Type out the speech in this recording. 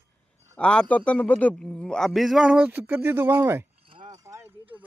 આ તો તમે બધું આ બીજવાણ કરી દીધું વાહ. હા, પાઈ દીધું.